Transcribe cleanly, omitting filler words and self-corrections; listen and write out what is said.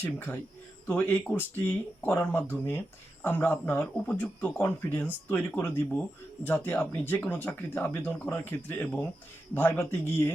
খাই। তো এই কোর্সটি করার মাধ্যমে আমরা আপনার উপযুক্ত কনফিডেন্স তৈরি করে দিব, যাতে আপনি যে কোনো চাকরিতে আবেদন করার ক্ষেত্রে এবং ভাইভাতে গিয়ে।